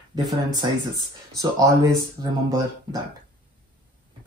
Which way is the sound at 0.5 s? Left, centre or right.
Centre.